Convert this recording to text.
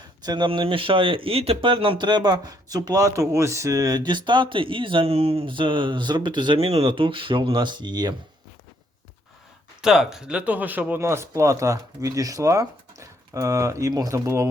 Це нам не мішає. І тепер нам треба цю плату ось дістати і зробити заміну на ту, що в нас є. Так, для того, щоб у нас плата відійшла і можна було.